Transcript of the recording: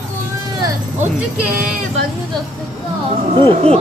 어떻게 만들었을까? 오, 오!